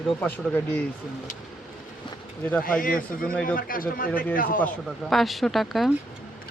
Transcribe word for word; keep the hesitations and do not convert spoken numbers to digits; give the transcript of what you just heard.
এটাও পাঁচশো টাকা দিয়ে দিয়েছি আমরা। যেটা ফাইভ ইয়ার্সের জন্য এটা এটা এটা দিয়ে দিয়েছি পাঁচশো টাকা। পাঁচশো টাকা।